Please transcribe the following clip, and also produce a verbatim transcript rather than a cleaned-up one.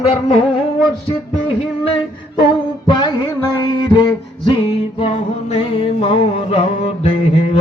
মুর্শিদ বিহীন উপায় নাই রে জীবনে মরণে।